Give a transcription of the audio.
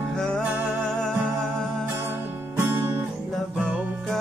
Labaw.